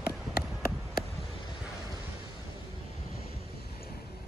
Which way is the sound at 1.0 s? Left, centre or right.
Left.